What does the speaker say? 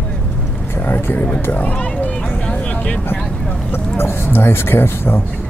I can't even tell. Nice catch, though.